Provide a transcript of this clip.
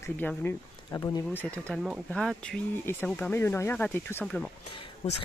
Les bienvenus. Abonnez-vous, c'est totalement gratuit et ça vous permet de ne rien rater, tout simplement. Vous serez